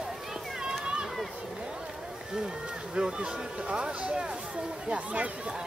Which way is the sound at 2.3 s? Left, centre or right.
Right.